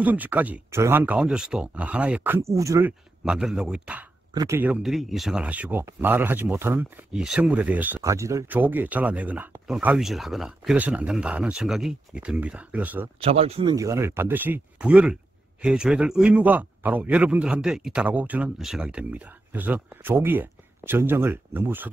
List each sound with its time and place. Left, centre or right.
0.0 s speech: centre
13.2 s speech: right; by 21.9 s centre